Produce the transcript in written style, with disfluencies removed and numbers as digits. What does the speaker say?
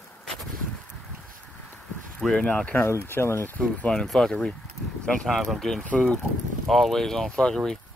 We are now currently chilling in food, fun, and fuckery. Sometimes I'm getting food, always on fuckery.